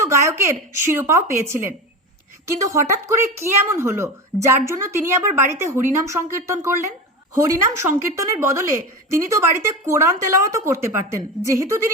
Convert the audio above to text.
গায়কের শিরোপাও পেয়েছিলেন। কিন্তু হঠাৎ করে কি এমন হলো যার জন্য তিনি আবার বাড়িতে হরিনাম সংকীর্তন করলেন? হরিনাম সংকীর্তনের বদলে তিনি তো বাড়িতে কোরআন তেলাওয়াতও করতে পারতেন, যেহেতু তিনি